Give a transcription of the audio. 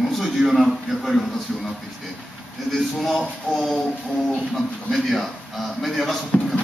ものすごい重要な役割を果たすようになってきて、でそのなんていうかメディアがそこに。